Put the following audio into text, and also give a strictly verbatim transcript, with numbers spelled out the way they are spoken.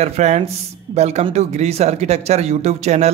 Friends, welcome to Girish Architecture YouTube channel.